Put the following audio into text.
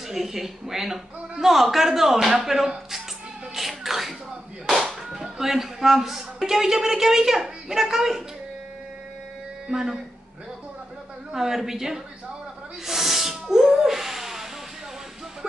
Y dije, bueno. No, Cardona, pero... Bueno, vamos. Mira aquí a Villa, mira aquí a Villa. Mira acá a Villa. Mano. A ver, Villa. Uff.